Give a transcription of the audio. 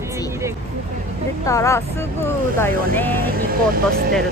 出たらすぐだよね。行こうとしてる。